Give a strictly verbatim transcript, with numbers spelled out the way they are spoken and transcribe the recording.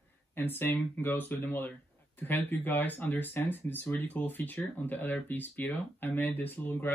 And same goes with the motor. To help you guys understand this really cool feature on the L R P Speedo, I made this little graph.